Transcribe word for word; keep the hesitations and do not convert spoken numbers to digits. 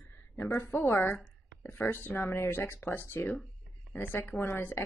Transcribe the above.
Number four, the first denominator is x plus two, and the second one is x.